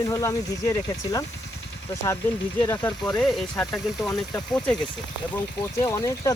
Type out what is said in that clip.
হলো আমি ভিজিয়ে রেখেছিলাম। তো 7 দিন ভিজিয়ে রাখার পরে এই সারটা কিন্তু অনেকটা পচে গেছে এবং পচে অনেকটা।